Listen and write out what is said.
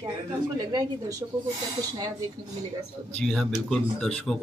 तो आपको लग रहा है कि दर्शकों को क्या कुछ नया देखने को मिलेगा इस फिल्म? जी हाँ, बिल्कुल, दर्शकों।